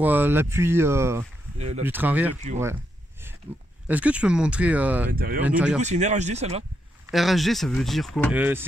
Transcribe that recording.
L'appui du train arrière. Ouais. Est-ce que tu peux me montrer l'intérieur? Donc, du coup, c'est une RHD celle-là. RHD, ça veut dire quoi?